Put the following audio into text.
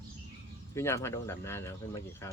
คือยามเฮาลงดำนานะ เพิ่นมากินข้าว